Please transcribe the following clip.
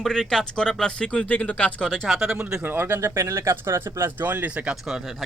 Embroidery কাজ করা plus sequence দিয়ে কিন্তু কাজ করা থাকছে। হাতার মধ্যে দেখুন অর্গানজা প্যানেলে কাজ করা আছে, প্লাস জয়েন্ট লেসে কাজ করা।